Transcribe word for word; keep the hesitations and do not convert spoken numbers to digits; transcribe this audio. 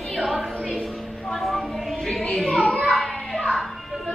Three K G.